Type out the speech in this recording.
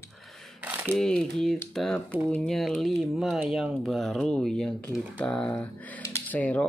Oke, kita punya 5 yang baru yang kita serok.